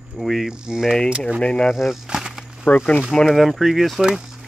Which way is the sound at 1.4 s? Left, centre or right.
Left.